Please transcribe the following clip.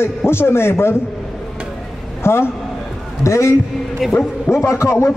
What's your name, brother? Huh? Dave? What if I call? What if